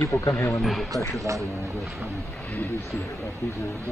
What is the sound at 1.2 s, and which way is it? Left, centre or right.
Speech, right.